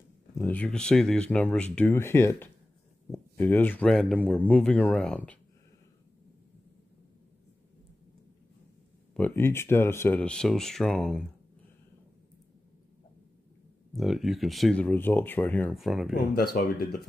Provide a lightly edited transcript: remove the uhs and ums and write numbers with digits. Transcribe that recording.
As you can see, these numbers do hit. It is random. We're moving around. But each data set is so strong that you can see the results right here in front of you. Well, that's why we did the